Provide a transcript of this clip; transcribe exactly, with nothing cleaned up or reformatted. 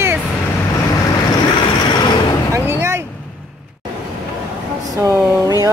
Ang ingay. So, we